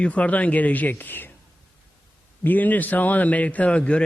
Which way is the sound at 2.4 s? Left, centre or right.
Left.